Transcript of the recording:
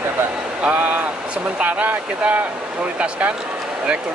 Sementara kita prioritaskan.